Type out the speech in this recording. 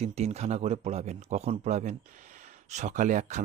তিনখানা করে পড়াবেন। কখন পড়াবেন? সকালে একখানা।